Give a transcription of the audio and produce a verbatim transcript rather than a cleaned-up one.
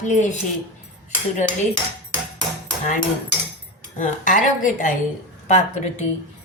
आपली अशी सुरळीत आणि आरोग्यदायी पाककृती.